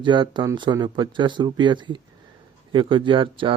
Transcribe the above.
1350 રૂપિયાથી 1400.